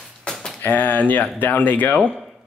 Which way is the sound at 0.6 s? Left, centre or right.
Left.